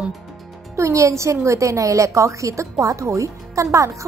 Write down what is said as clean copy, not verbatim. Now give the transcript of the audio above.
Tuy nhiên trên người tên này lại có khí tức quá thối, căn bản không.